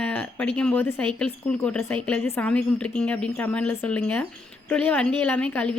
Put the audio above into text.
படிக்கும்போது சைக்கிள் ஸ்கூலுக்கு ஓட்டுற சைக்கிளை வச்சு சாமி கும்பிட்ருக்கீங்க அப்படின்னு கமெண்டில் சொல்லுங்கள். அப்புறம் வண்டி எல்லாமே கழுவி.